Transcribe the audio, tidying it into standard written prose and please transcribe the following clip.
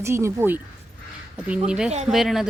ചീഞ്ഞ് പോയി. അപ്പം ഇനി വരണത്.